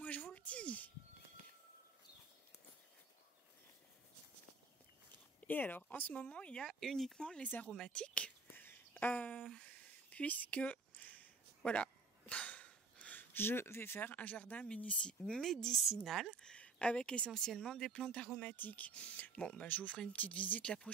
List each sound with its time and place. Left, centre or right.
0.0 s a sound: centre
5.5 s speech: left
7.4 s speech: left
7.7 s speech: centre
8.5 s a sound: left
14.1 s speech: left; by 16.5 s centre
16.5 s speech: centre